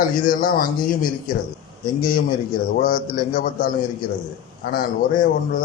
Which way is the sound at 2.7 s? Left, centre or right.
Left.